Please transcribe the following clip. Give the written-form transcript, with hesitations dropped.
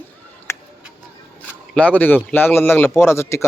लागू दे ग, लागला लागला पोराचा टिका.